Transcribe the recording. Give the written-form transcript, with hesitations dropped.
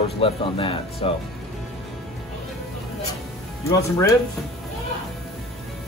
Left on that, so. You want some ribs?